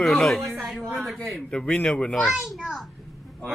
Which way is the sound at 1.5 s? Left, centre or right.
Centre.